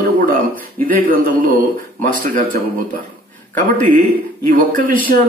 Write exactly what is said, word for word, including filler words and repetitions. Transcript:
కూడా ఇదే గ్రంథంలో మాస్టర్ గారు చెప్పబోతారు. కాబట్టి ఈ ఒక్క విషయాన్ని.